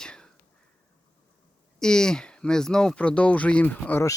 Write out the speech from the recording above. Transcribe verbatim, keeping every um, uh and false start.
І ми знов продовжуємо.